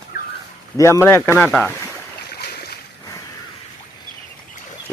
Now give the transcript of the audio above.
ഇത് നമ്മളെ ചെക്കനാട്ടാ.